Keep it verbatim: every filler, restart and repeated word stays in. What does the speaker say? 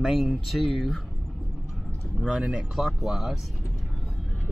Main two, running it clockwise.